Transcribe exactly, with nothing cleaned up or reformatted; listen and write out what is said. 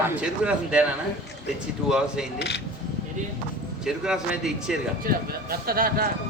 చెరుకు రసం తేనా? తెచ్చి టూ అవర్స్ అయింది. చెరుకు రసం అయితే ఇచ్చారుగా.